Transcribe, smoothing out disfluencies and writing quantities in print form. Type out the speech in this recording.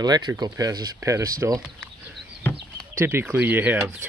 Electrical pedestal. Typically you have